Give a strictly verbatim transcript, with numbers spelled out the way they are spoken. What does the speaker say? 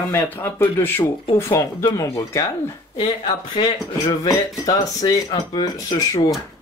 Mettre un peu de chaux au fond de mon bocal et après je vais tasser un peu ce chaux.